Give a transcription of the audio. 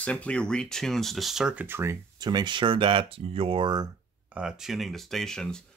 Simply retunes the circuitry to make sure that you're tuning the stations.